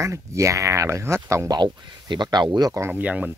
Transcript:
Nó già lại hết toàn bộ. Thì bắt đầu quý bà con nông dân mình.